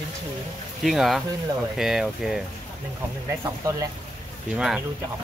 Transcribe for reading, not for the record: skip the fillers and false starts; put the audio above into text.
ชื้น จริงเหรอ ขึ้นเลย โอเค โอเค หนึ่งของหนึ่งได้สองต้นแล้ว ดีมาก ไม่รู้จะออก